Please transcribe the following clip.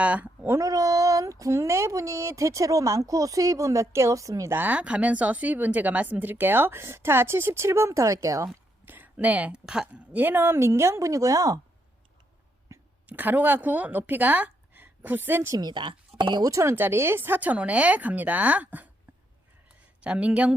오늘은 국내분이 대체로 많고 수입은 몇 개 없습니다. 가면서 수입은 제가 말씀드릴게요. 자, 77번부터 갈게요. 네, 얘는 민경분이고요. 가로가 9, 높이가 9cm입니다. 이게 5,000원짜리 4,000원에 갑니다. 자, 민경.